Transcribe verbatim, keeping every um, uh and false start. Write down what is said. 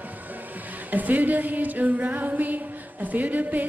I feel the heat around me. I feel the bass.